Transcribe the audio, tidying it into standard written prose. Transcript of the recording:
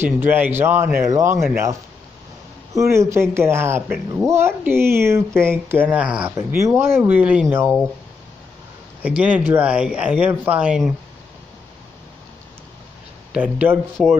Drags on there long enough, who do you think gonna happen? What do you think gonna happen? Do you want to really know? I'm gonna drag. I'm gonna find that Doug Ford.